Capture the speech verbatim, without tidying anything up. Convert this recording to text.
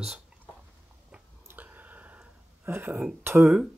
Uh, two.